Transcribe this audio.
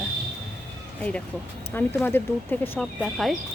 এই দেখো, আমি তোমাদের দূর থেকে সব দেখাই।